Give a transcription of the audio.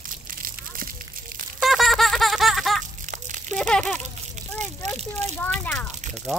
Look, those two are gone now. They're gone.